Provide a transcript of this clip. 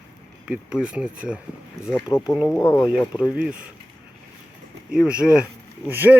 Підписниця запропонувала, я привіз. І вже.